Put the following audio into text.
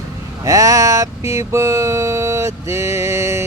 Happy birthday.